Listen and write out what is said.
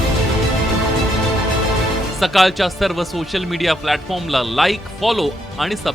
सकाळच्या सर्व social media प्लॅटफॉर्मला लाईक, फॉलो आणि.